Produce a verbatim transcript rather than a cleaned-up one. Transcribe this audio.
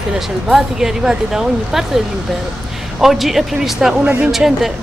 Fiere selvatiche arrivate da ogni parte dell'impero. Oggi è prevista una avvincente.